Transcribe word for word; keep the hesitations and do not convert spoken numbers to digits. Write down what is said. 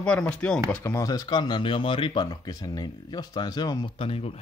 Varmasti on, koska mä oon sen skannannut ja mä oon ripannutkin sen, niin jostain se on, mutta niinku.